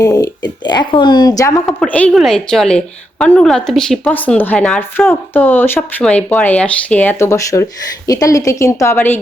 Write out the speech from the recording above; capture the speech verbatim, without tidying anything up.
এখন জামা কাপড় এইগুলাই চলে, অন্যগুলো অত বেশি পছন্দ হয় না। আর ফ্রক তো সবসময় পরাই আসছে এত বছর ইতালিতে, কিন্তু আবার এই।